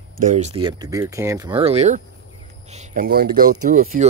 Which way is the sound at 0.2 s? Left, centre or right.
Right.